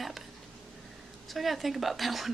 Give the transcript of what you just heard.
Happen. So I gotta think about that one.